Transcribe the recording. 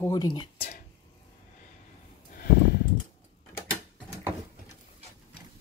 Holding it.